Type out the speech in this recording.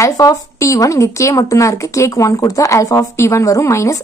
Alpha of t1, இங்க k மட்டும் தான் இருக்கு, கேக்கு 1 கொடுத்தா alpha of t1 வரும், மைனஸ்.